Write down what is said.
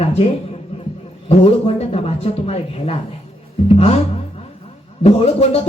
राजे, गोळकोंडाचा बादशाह तुम्हाला घ्यायला आलाय. हा, गोळकोंडा.